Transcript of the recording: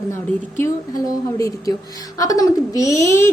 അവിടെ ഇരിക്കൂ, ഹലോ, അവിടെ ഇരിക്കൂ. അപ്പം നമുക്ക് വേഗം.